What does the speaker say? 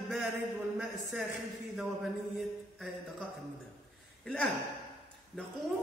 البارد والماء الساخن في ذوبانية دقائق المذاب. الآن نقوم.